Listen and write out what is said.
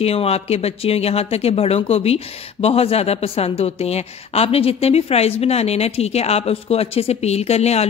हों, आपके बच्चे हों, यहाँ तक कि बड़ों को भी बहुत ज़्यादा पसंद होते हैं। आपने जितने भी फ्राइज़ बनाने ना, ठीक है, आप उसको अच्छे से पील कर लें।